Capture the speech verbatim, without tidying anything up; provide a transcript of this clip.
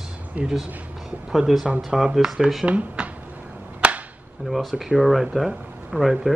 You just put this on top of this station, and it will secure right there, right there.